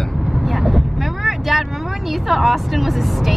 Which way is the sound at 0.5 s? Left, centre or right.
Centre.